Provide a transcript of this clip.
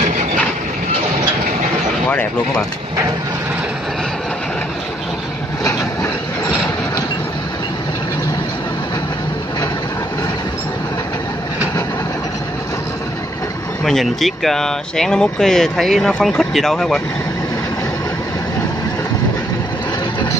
Quá đẹp luôn các bạn. Mà nhìn chiếc sáng nó múc cái thấy nó phấn khích gì đâu hả các bạn.